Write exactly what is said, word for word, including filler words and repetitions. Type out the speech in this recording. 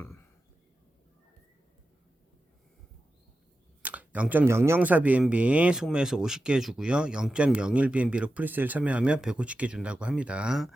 영 점 영영사 비엔비 소매에서 오십 개 주고요. 영 점 영일 비엔비로 presale 참여하면 백오십 개 준다고 합니다.